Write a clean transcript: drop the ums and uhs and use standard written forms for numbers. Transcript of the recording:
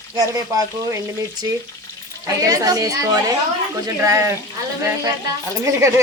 కరివేపాకు, ఎండుమిర్చి ఐటమ్స్ అన్నీ వేసుకోవాలి. కొంచెం డ్రై అల్లం ఎల్లిగడ్డ.